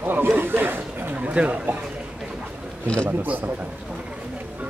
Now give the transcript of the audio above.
ಹಿಂದೆ ಬಂದು ಸ್ವಲ್ಪ.